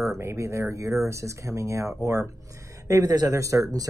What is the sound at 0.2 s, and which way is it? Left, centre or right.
Speech, right.